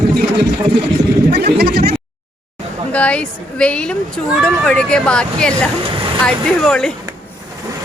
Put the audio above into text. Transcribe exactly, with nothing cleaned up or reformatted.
Guys, വെയിലും ചൂടും ഒഴികെ ബാക്കിയെല്ലാം അടിപൊളി.